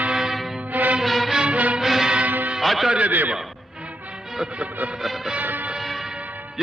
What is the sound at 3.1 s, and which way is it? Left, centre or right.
Speech, right.